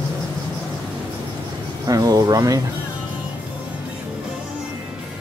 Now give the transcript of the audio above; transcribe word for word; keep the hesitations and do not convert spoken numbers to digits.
And a little rummy.